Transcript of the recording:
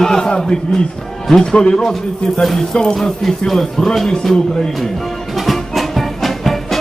Десантних військ, військовій розвідці та військово-морських силах Збройних сил України.